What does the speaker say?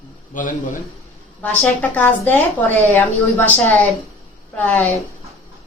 বলেন বলেন। বাসায় একটা কাজ দেয়, পরে আমি ওই বাসায় প্রায়